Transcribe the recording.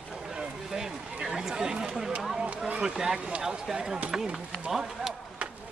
What do you think? Put back Alex back on D and move him up?